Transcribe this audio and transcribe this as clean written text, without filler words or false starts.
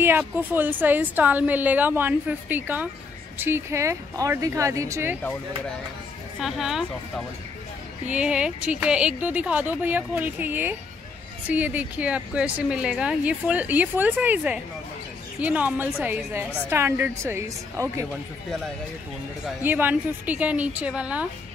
ये आपको full size towel मिलेगा 150 का, ठीक है। और दिखा दीजिए। टावल वगैरह है। हाँ, सॉफ्ट टावल ये है, ठीक है। एक दो दिखा दो भैया खोल के। ये देखिए आपको ऐसे मिलेगा। ये फुल साइज है, ये नॉर्मल साइज है, standard size. Okay, ये 150 वाला आएगा, ये 200 का आएगा। ये 150 का है नीचे वाला।